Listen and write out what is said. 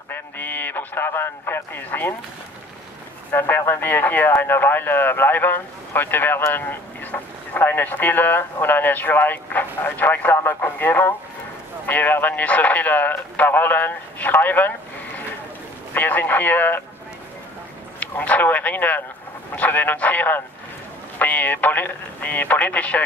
Wenn die Buchstaben fertig sind, dann werden wir hier eine Weile bleiben. Heute ist eine stille und eine schweigsame Kundgebung. Wir werden nicht so viele Parolen schreiben. Wir sind hier, um zu erinnern und zu denunzieren die politische